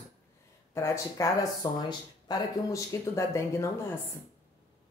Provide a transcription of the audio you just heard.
Praticar ações para que o mosquito da dengue não nasça.